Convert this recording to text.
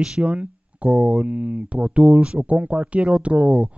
con Pro Tools o con cualquier otro.